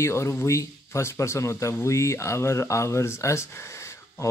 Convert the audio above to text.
और we first person होता है, we, our, ours, us.